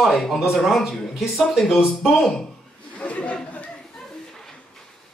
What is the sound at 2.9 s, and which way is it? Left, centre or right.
Chatter, left.